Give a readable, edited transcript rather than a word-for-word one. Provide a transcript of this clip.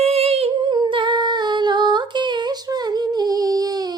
இந்த லோகேஸ்வரி நீயே.